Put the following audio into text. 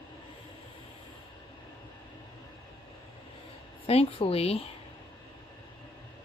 Thankfully,